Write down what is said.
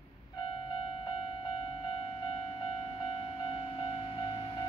(no speech)